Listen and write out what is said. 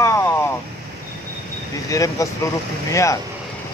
Dikirim ke seluruh dunia.